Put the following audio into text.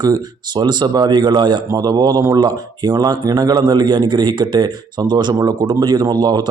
സ്വൽസ്വഭാവികളായ മതബോധമുള്ള ഇണകളെ നൽകി അനുഗ്രഹിക്കട്ടെ. സന്തോഷമുള്ള കുടുംബജീവിതം അള്ളാഹു.